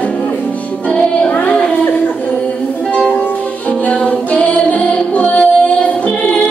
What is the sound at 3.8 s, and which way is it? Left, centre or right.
Music, left.